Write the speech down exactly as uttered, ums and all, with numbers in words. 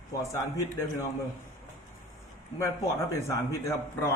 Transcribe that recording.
ปลอดสารพิษเด้อพี่น้องเบิ่ง แม่ปลอดถ้าเป็นสารพิษนะครับปลอด